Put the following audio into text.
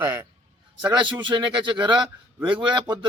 आहे. सगळ्या शिवसैनिकाचे घरं वेगवेगळ्या पद्धती.